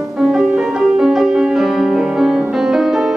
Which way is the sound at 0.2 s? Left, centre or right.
Centre.